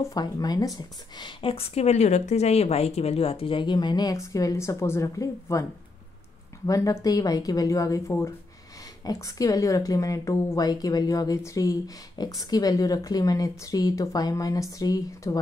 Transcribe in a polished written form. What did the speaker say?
5 minus x। X की value रखते जाइए, y की वैल्यू आती जाएगी। मैंने x की वैल्यू सपोज रख ली 1, 1 रखते ही y की वैल्यू आ गई 4। X की वैल्यू रख ली मैंने 2, y की वैल्यू आ गई 3, x की वैल्यू रख ली मैंने 3, तो 5 माइनस 3 तो।